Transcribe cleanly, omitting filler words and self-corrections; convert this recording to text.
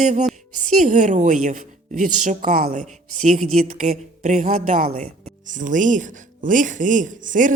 Всіх героїв відшукали, всіх дітки пригадали. Злих, лихих,